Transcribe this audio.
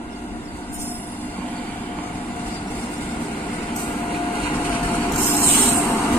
(no speech)